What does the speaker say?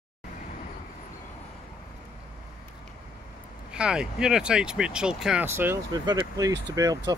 Hi, here at H. Mitchell Car Sales, we're very pleased to be able to